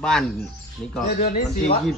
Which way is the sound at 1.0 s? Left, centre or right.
Left.